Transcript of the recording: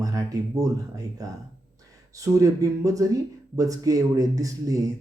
मराठी बोल ऐका. सूर्यबिंब जरी बचके एवढे दिसले.